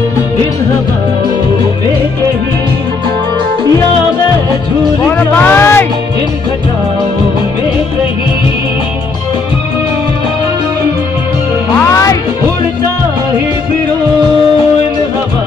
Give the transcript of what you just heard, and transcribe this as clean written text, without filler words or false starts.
इन हवाओं में कहीं, या मैं झूल जाऊं इन घटाओं में कहीं, उड़ता ही फिरूं इन हवा।